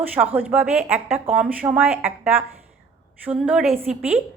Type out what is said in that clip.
সহজভাবে একটা কম সময় একটা সুন্দর রেসিপি।